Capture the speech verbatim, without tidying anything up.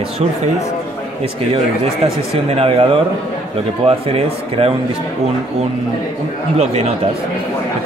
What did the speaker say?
Surface es que yo desde esta sesión de navegador lo que puedo hacer es crear un, un, un, un bloc de notas.